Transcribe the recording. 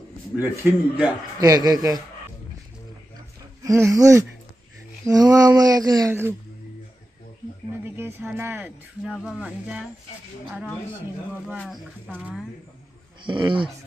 Latrine ija. Ke, ke, ke. Dike sana tunaba man·ja, aro ang segipaba katanga.